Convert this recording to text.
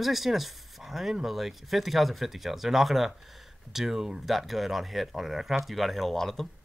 M16 is fine, but like 50 cals are 50 cals. They're not gonna do that good on hit on an aircraft. You gotta hit a lot of them.